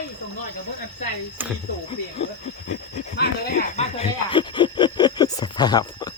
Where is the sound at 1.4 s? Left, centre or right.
Centre.